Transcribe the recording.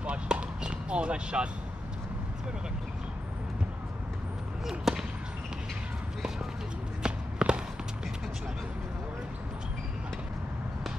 Watch. Oh, nice shot.